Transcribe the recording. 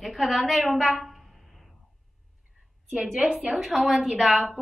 节课的内容吧。解决行程问题的。